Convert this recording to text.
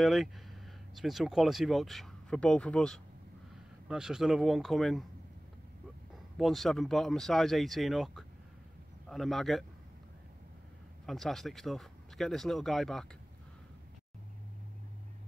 Really, it's been some quality roach for both of us. That's just another one coming. 1.7 bottom, a size 18 hook and a maggot. Fantastic stuff. Let's get this little guy back.